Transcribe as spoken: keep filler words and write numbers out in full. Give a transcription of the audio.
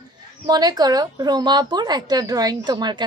মনে করো রোমাপুর একটা ড্রয়িং তোমার কাছে।